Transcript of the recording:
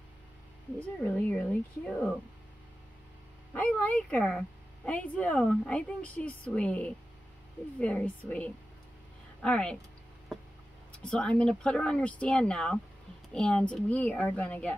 These are really, really cute. I like her. I do. I think she's sweet. She's very sweet. All right. So I'm going to put her on her stand now, and we are going to get